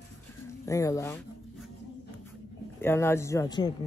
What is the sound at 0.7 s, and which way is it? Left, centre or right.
Speech, centre.